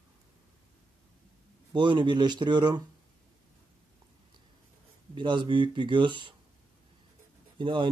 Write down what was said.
Boyunu birleştiriyorum. Biraz büyük bir göz. Yine aynı.